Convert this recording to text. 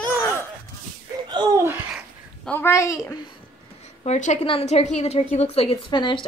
Oh, all right. We're checking on the turkey. The turkey looks like it's finished.